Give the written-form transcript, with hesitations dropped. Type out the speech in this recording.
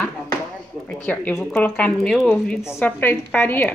Aqui, ó, eu vou colocar no meu ouvido só pra ele parear.